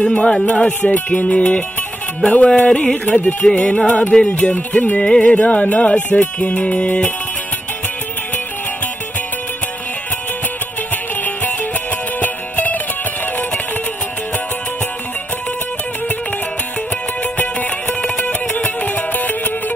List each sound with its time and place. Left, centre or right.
0.1 s music: centre
12.2 s music: left
18.1 s music: left